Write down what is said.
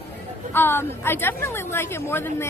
I definitely like it more than the